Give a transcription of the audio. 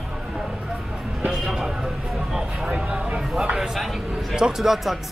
Talk to that taxi.